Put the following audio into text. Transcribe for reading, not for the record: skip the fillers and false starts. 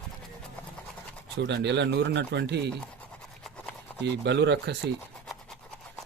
చూడండి, ఇలా నూరినటువంటి ఈ బలు రక్కసి.